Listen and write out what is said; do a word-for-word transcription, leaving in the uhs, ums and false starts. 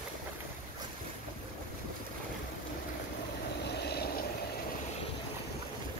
(no speech)